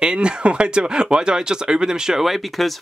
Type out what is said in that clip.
In. Why do I just open them straight away? Because